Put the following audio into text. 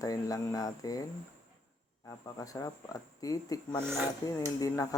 Hintayin lang natin. Napakasarap at titikman natin, hindi.